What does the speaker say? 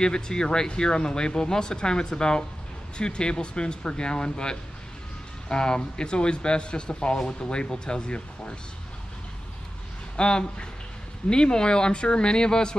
Give it to you right here on the label. Most of the time it's about 2 tablespoons per gallon, but it's always best just to follow what the label tells you, of course. Neem oil, I'm sure many of us